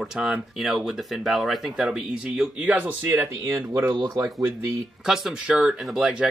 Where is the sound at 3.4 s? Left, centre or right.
Right.